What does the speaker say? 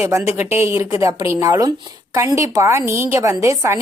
வந்துகிட்டே இருக்குது அப்படின்னாலும் கண்டிப்பா நீங்க வந்து சனி